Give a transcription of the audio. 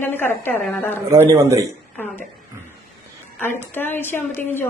Correct അറിയണം, അത് അറിഞ്ഞു. റവന്യൂ മന്ത്രി. അതെ, അടുത്ത ആഴ്ച ആകുമ്പോഴത്തേക്കും.